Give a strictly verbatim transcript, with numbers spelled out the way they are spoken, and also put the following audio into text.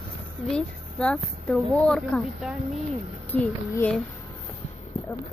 Свистостворка. Витамин. Е.